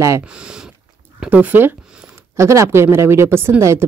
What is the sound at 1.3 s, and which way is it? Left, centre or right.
Speech, right.